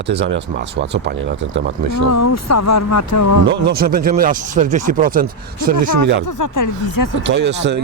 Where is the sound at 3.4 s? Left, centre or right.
Centre.